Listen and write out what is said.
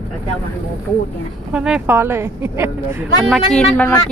เจ้ามันโมพูดไง มันไม่ฟอสเลย มันมากินมันมากิน